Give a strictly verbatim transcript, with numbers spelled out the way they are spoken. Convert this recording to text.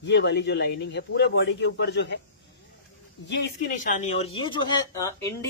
ये वाली जो लाइनिंग है पूरे बॉडी के ऊपर जो है, ये इसकी निशानी है। और ये जो है इंडिया।